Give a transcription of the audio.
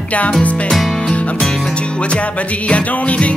Down to spare. I'm keeping to a Jeopardy. I don't even.